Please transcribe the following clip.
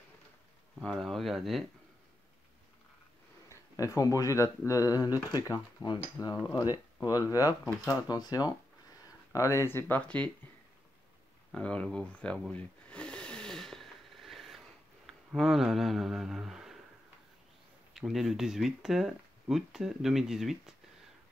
Voilà, regardez. Il faut bouger le truc. Hein. Allez, on va le faire comme ça, attention. Allez, c'est parti. Alors, je vais vous faire bouger. Oh là là là là là. On est le 18 août 2018.